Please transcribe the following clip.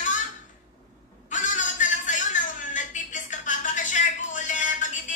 Mo? Manonood na lang sa'yo nang nagpiplis ka pa. Pakishare po ulit. Pag hindi